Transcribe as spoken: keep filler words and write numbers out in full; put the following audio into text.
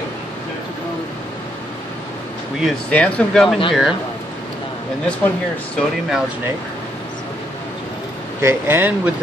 We use xanthan gum in here, Oh, not that one. No. and this one here is sodium alginate. Sodium alginate. Okay, and with